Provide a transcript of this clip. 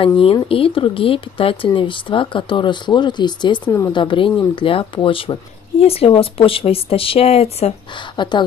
Таннин и другие питательные вещества, которые служат естественным удобрением для почвы. Если у вас почва истощается, а также